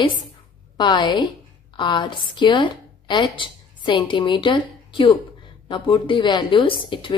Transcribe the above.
Is pi r square h centimeter cube. Now put the values, it will